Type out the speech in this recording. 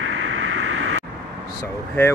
So here